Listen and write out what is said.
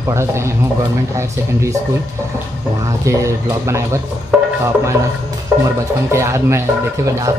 पढ़त रहे हूँ government higher secondary school, वहाँ के ब्लॉग बनाए बर। तो आप मन मोर बचपन के याद में देखे बर जात।